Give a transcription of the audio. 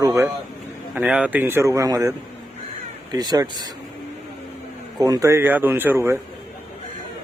रुपये आणि या 300 रुपयामध्ये. टी शर्ट्स कोणतंही घ्या, 200 रुपये.